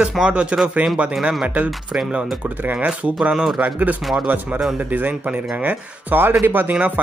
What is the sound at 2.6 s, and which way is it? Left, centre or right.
Speech, right.